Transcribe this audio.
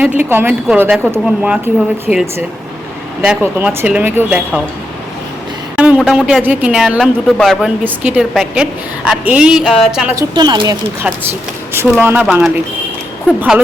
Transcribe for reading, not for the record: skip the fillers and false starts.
Definitely comment করো, দেখো তোমার মা কীভাবে খেলছে, দেখো তোমার ছেলে মেয়েকেও দেখাও। আমি মোটামুটি আজকে কিনে আনলাম দুটো বারবান বিস্কিটের প্যাকেট, আর এই চানাচুরটা না আমি এখন খাচ্ছি, 16 আনা বাঙালির, খুব ভালো।